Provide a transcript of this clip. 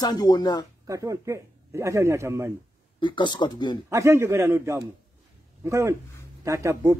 Sangi wonna. Katonda ate ani atamanyi? Kasuka tugende. Ate njogera n'oddamu. Nkola Tata Bobi.